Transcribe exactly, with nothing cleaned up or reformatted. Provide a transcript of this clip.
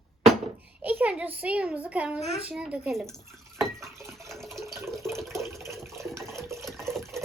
İlk önce suyumuzu kavanozun içine dökelim.